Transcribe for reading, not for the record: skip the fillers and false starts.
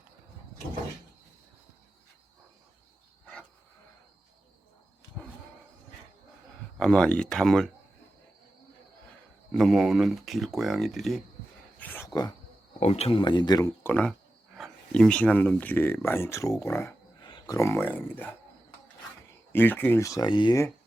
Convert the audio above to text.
아마 이 담을 넘어오는 길고양이들이 수가 엄청 많이 늘었거나 임신한 놈들이 많이 들어오거나 그런 모양입니다. 일주일 사이에.